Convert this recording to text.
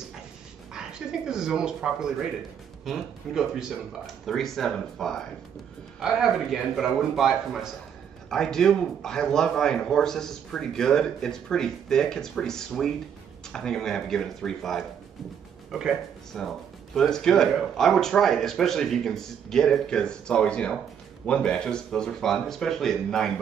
I actually think this is almost properly rated. I'm gonna go 3.75. 3.75. I'd have it again, but I wouldn't buy it for myself. I do. I love Iron Horse. This is pretty good. It's pretty thick. It's pretty sweet. I think I'm gonna have to give it a 3.5. Okay. So, but it's good. I would try it, especially if you can get it, because it's always, you know, one batches. Those are fun, especially at $9.